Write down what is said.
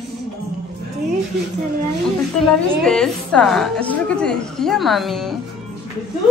Tiene pintalabios. Un pintalabios de Elsa. Eso es lo que te decía, mami.